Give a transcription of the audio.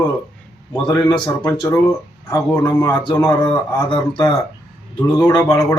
ಮೊದಲಿನ ಸರ್ಪಂಚರು ಹಾಗೂ ನಮ್ಮ ಅಜ್ಜನವರ ಆದಂಥ ದುಳುಗೌಡ ಬಾಳಗೌಡ.